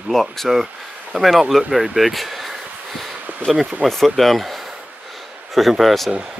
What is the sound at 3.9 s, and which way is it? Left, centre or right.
Speech, centre.